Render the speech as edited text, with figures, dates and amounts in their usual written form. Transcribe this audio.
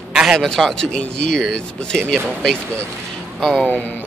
I haven't talked to in years was hitting me up on Facebook.